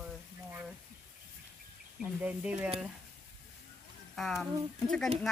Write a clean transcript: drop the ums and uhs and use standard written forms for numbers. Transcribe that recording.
More. And then they will unsa gani nga.